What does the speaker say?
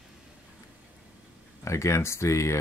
against the